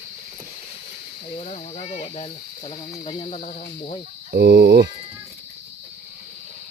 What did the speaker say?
Ay, wala nang magagawa dahil talagang ganyan talaga sa buhay. Oo.